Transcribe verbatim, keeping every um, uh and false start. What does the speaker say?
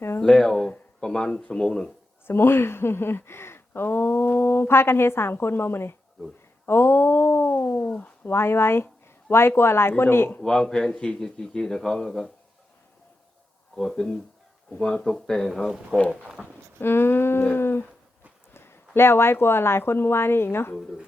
เออ แล้วประมาณชั่วโมงหนึ่ง สมมุติ โอ้พากันเฮ็ดสามคนบ่มื้อนี้ โดย โอ้ไวไวไวกว่าหลายคนอีก วางแผนขี่ขี่ขี่ขี่นะเขาแล้วก็ก็เป็นผู้มาตกแต่งเขาประกอบ อืมแล้วไวกว่าหลายคนเมื่อวานนี้อีกเนาะ โดยโดย